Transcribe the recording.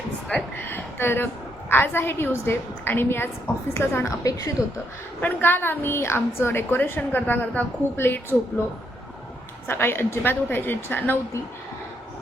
दिसतात. तर आज आहे ट्यूजडे आणि मी आज ऑफिसला जाणं अपेक्षित होतं, पण काल आम्ही आमचं डेकोरेशन करता करता खूप लेट झोपलो. सकाळी अजिबात उठायची इच्छा नव्हती.